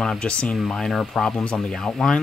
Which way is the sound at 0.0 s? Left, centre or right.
Centre.